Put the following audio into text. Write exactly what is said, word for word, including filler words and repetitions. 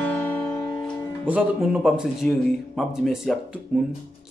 Bonswa tout moun, non pa m se Jerry, m ap di mèsi ak tout moun.